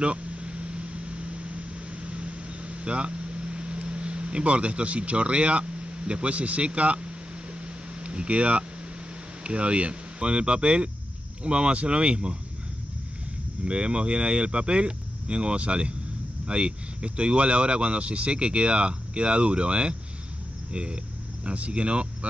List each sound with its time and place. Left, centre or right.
0.0 s vehicle: right
6.3 s speech: right
7.6 s a sound: right
9.4 s speech: right
13.7 s speech: right